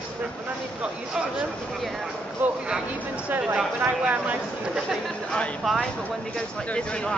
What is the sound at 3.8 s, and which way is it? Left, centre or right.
Speech, centre.